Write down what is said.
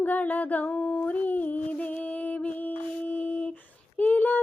Mangalagauri Devi.